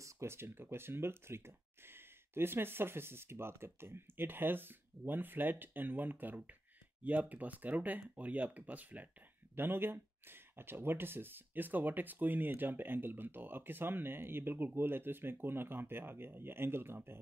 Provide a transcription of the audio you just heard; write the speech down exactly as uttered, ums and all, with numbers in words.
Question का, question number three का। तो इसमें सरफेसेस की बात करते हैं। It has one flat and one curved। ये आपके पास कर्व्ड है और ये आपके पास फ्लैट है। डन हो गया। अच्छा, वर्टिसेस, इसका वर्टेक्स कोई नहीं है जहाँ पे एंगल बनता हो। आपके सामने ये बिल्कुल गोल है, तो इसमें कोना कहाँ पे आ गया या एंगल कहाँ पे आ।